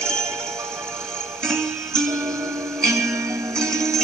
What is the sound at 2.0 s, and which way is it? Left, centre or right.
Music, right.